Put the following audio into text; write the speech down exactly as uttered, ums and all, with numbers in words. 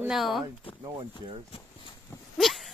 No. Fine. No one cares.